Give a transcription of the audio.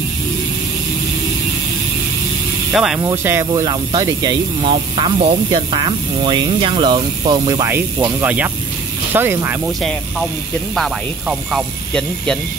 Các bạn mua xe vui lòng tới địa chỉ 184/8 Nguyễn Văn Lượng, phường 17, quận Gò Vấp. Số điện thoại mua xe 0937 00 99.